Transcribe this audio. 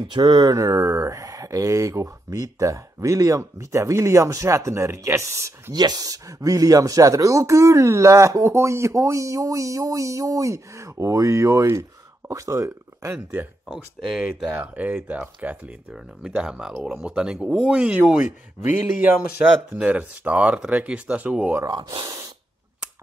Turner, ei ku, mitä? William Shatner, yes, William Shatner, kyllä, oi, oi, oi, oi, oi, oi, oi, onks toi, en tiedä, onks, ei tää oo Kathleen Turner, mitähän mä luulen, mutta niinku, ui, ui, William Shatner Star Trekista suoraan.